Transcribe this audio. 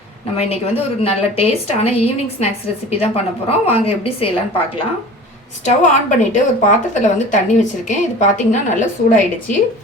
நம்ம இன்றைக்கி வந்து ஒரு நல்ல டேஸ்டான evening snacks recipe தான் பண்ண போகிறோம். வாங்க எப்படி செய்யலான்னு பார்க்கலாம். ஸ்டவ் ஆன் பண்ணிவிட்டு ஒரு பாத்திரத்தில் வந்து தண்ணி வச்சுருக்கேன். இது பார்த்திங்கன்னா நல்லா சூடாயிடுச்சு.